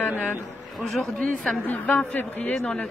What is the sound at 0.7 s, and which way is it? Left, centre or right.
Speech, centre.